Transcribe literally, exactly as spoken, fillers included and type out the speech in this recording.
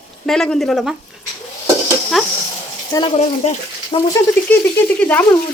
Dialogue ಬಂದಿಲ್ಲಲ್ಲಮ್ಮ? ಹಾಂ, dialogue ಹೊಡೆಯೋದಂತೆ. ನಮ್ಮ ಉಷಂತೂ ತಿಕ್ಕಿ ತಿಕ್ಕಿ ತಿಕ್ಕಿ ಜಾಮೂನ್.